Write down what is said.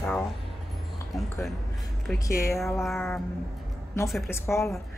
Tá, ó, roncando. Porque ela não foi pra escola.